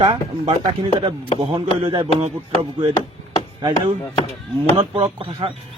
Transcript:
বাৰ্তাখিনি যাতে বহন কৰি লৈ যায় ব্ৰহ্মপুত্ৰৰ বুকুৱেদি, ৰাইজেও মনত পৰক কথাষাৰ।